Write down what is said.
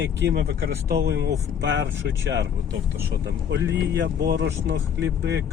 Які ми використовуємо в першу чергу. Тобто, що там олія, борошно, хліби,